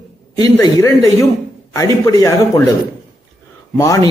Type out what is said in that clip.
இந்த இரண்டையும் அடிப்படையாக கொண்டது. மாநில.